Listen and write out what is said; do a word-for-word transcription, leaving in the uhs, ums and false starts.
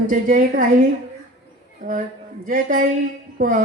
तुमचे जे काही अ, जे काही.